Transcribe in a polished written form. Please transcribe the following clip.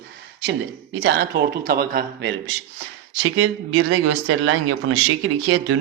Şimdi bir tane tortul tabaka verilmiş. Şekil 1'de gösterilen yapının şekil 2'ye